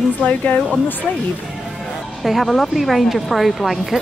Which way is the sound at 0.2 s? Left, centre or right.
Left.